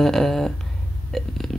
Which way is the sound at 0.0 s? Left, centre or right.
Centre.